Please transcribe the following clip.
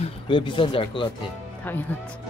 왜 비싼지 알 것 같아. 당연하지.